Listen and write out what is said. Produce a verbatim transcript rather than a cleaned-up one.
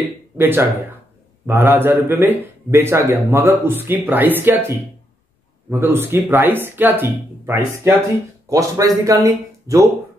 बेचा गया, बारह हजार रुपए में बेचा गया, मगर उसकी प्राइस क्या थी, मगर उसकी प्राइस क्या थी, प्राइस क्या थी, कॉस्ट प्राइस निकालनी, जो।